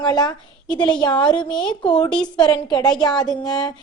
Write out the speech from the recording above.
இதுல யாருமே கோடீஸ்வரன் கிடையாதுங்க.